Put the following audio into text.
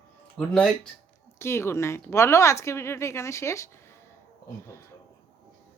Good night. কি good night বলো, আজকের ভিডিওটা এখানে শেষ। আমি বলতে পারবো।